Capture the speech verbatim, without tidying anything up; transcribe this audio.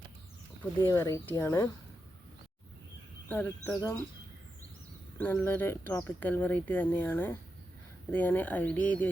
പുതിയ വെറൈറ്റിയാണ്. അടുത്തതും നല്ലൊരു ട്രോപ്പിക്കൽ വെറൈറ്റി തന്നെയാണ്. ഇത് ഞാൻ I D എഴുതി.